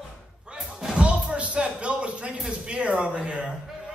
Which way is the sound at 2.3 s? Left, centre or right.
Centre.